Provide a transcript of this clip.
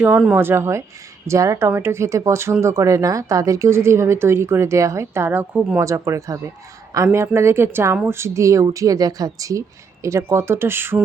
ভীষণ মজা হয়। যারা টমেটো খেতে পছন্দ করে না তাদেরকেও যদি এভাবে তৈরি করে দেওয়া হয় তারাও খুব মজা করে খাবে। আমি আপনাদেরকে চামচ দিয়ে উঠিয়ে দেখাচ্ছি এটা কতটা সুন্দর।